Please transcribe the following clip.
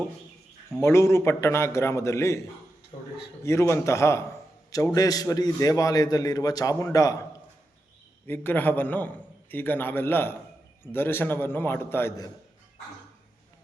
ಮಳೂರು ಪಟ್ಟಣ ಗ್ರಾಮದಲ್ಲಿ ಇರುವಂತಹ ಚೌಡೇಶ್ವರಿ ದೇವಾಲಯದಲ್ಲಿರುವ ಚಾಮುಂಡ ವಿಗ್ರಹವನ್ನು ಈಗ ನಾವೆಲ್ಲ ದರ್ಶನವನ್ನು ಮಾಡುತ್ತಾ ಇದ್ದೇವೆ.